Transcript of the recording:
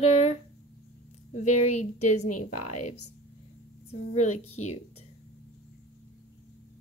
Very Disney vibes. It's really cute.